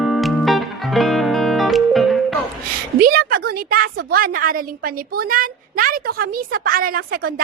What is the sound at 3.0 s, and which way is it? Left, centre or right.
A woman's voice, right.